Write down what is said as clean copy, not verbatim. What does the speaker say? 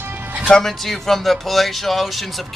Coming to you from the palatial oceans of